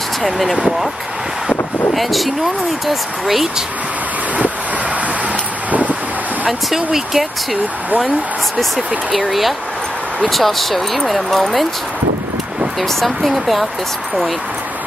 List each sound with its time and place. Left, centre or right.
0.2 s speech: centre
2.0 s speech: centre
5.7 s wind: right
6.4 s speech: centre
8.7 s speech: centre
12.8 s speech: centre